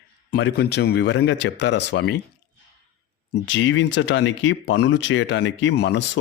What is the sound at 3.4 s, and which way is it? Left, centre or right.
Speech, left.